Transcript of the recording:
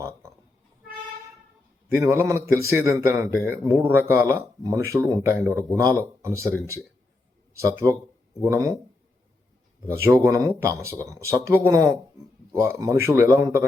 పరమాత్మ. దీనివల్ల మనకు తెలిసేది ఏంటంటే మూడు రకాల మనుషులు ఉంటాయండి వారి గుణాలు అనుసరించి. సత్వగుణము, రజోగుణము, తామసగుణము. సత్వగుణం మనుషులు ఎలా ఉంటారు?